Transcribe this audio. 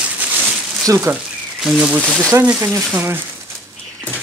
Ссылка на нее будет в описании, конечно же.